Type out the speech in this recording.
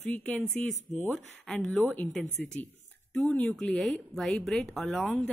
Frequency is more and low intensity. Two nuclei vibrate along the